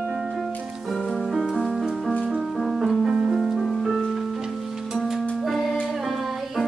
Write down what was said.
Where are you?